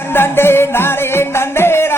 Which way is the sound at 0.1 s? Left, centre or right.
Left.